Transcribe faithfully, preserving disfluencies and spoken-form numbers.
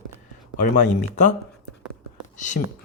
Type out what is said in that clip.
얼마입니까? 십.